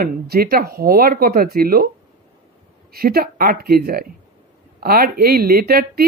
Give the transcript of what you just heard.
যেটা হওয়ার কথা ছিল সেটা আটকে যায়। আর এই লেটারটি